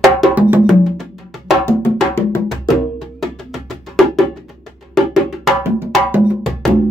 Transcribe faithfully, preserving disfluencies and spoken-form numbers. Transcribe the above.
(no speech)